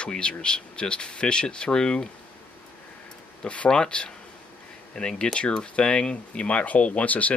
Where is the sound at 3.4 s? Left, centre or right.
Left.